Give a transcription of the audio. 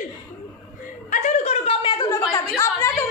अच्छा रुको रुको, मैं तुम लोगों को बताती हूँ। अब ना तुम।